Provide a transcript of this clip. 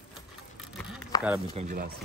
Os caras brincando de lacinho.